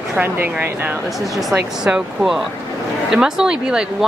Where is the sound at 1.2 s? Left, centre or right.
Centre.